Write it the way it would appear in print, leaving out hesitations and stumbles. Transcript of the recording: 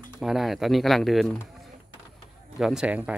มาได้ ตอนนี้กำลังเดิน ย้อนแสงไป